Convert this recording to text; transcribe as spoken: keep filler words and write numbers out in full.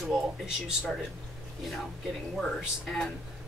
Issues started, you know, getting worse, and.